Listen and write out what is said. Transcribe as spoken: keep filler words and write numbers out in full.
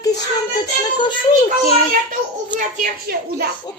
Jakie świąteczne koszulki. Mikołaja to ubrać, jak się uda.